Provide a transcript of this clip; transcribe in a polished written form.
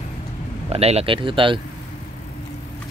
Và đây là cây thứ tư.